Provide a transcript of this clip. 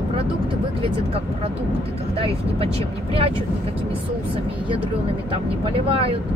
Продукты выглядят как продукты, когда их ни под чем не прячут, никакими соусами ядреными там не поливают.